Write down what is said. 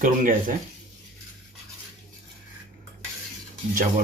करून घ्यायचं आहे. जबर.